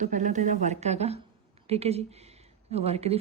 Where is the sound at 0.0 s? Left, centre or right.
Right.